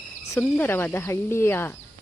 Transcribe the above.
ಸುಂದರವಾದ ಹಳ್ಳಿಯ.